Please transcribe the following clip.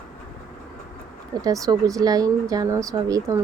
এটা সবুজ লাইন, জানো সবই তোমরা।